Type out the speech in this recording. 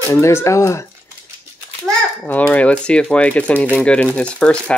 And there's Ella. All right, let's see if Wyatt gets anything good in his first pack.